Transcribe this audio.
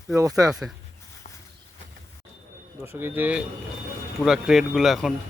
এই অবস্থায় আছে। দর্শক, এই যে পুরা ক্রেটগুলো এখন।